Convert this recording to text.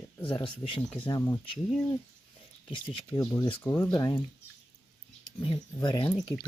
Зараз вишеньки замочили, кісточки обов'язково вибираємо. Ми вареники.